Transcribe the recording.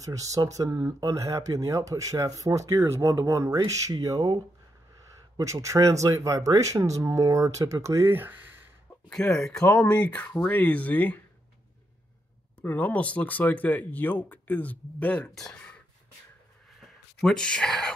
If there's something unhappy in the output shaft, fourth gear is 1-to-1 ratio, which will translate vibrations more typically. Okay, call me crazy, but it almost looks like that yoke is bent, which